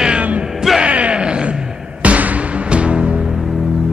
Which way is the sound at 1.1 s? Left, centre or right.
Right.